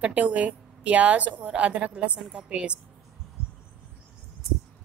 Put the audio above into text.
कटे हुए प्याज और अदरक लहसुन का पेस्ट।